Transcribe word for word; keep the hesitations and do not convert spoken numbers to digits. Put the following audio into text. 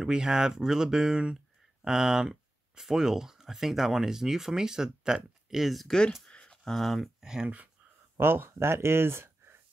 We have Rillaboom um, foil. I think that one is new for me, so that is good. Um, and well, that is